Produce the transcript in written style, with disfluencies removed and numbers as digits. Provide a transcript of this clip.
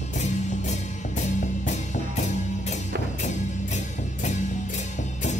(no speech)